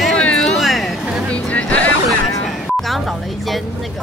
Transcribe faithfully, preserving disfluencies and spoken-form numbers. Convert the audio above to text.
对，你哎哎回来。刚刚找了一间那个。